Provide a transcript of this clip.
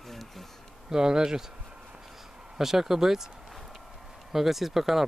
Doamne ajută. Așa că, băieți, mă găsiți pe canal.